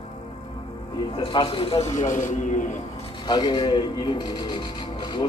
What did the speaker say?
이 사순 사숙이라는 이 가게 이름이 무엇?